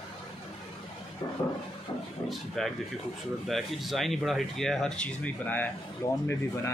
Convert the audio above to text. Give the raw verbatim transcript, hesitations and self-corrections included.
इसकी बैग देखिए, खूबसूरत बैग। ये डिज़ाइन ही बड़ा हिट गया है, हर चीज़ में ही बनाया है, लॉन में भी बना।